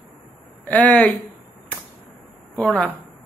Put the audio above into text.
এই করো না।